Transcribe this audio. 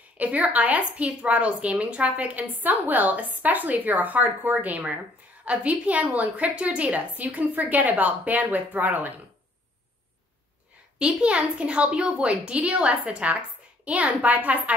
If your ISP throttles gaming traffic, and some will, especially if you're a hardcore gamer, a VPN will encrypt your data so you can forget about bandwidth throttling. VPNs can help you avoid DDoS attacks and bypass